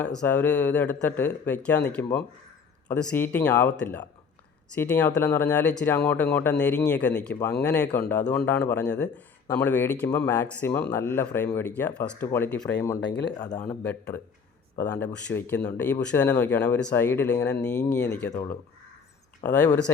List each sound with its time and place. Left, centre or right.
0.0 s speech: centre
13.1 s speech: left
13.6 s speech: centre
19.4 s speech: centre